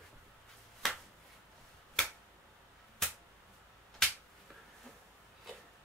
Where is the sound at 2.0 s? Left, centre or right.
Centre.